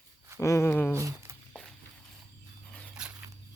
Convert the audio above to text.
อืม